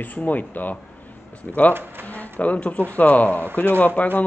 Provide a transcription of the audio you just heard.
숨어 있다. 됐습니까? 자, 그럼 접속사. 그녀가 빨간